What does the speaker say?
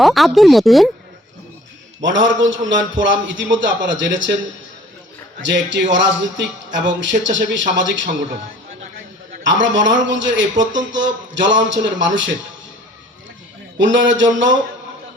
আব্দুল মতিন। মনোহরগঞ্জ উন্নয়ন ফোরাম ইতিমধ্যে আপনারা জেনেছেন যে একটি অরাজনৈতিক এবং স্বেচ্ছাসেবী সামাজিক সংগঠন। আমরা মনোহরগঞ্জের এই প্রত্যন্ত জলা অঞ্চলের মানুষের উন্নয়নের জন্য।